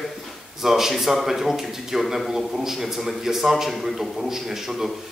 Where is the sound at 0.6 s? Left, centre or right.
Centre.